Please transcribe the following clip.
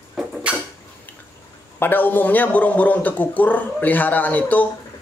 Pada umumnya burung-burung tekukur peliharaan itu